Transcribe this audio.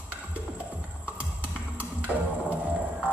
(no speech)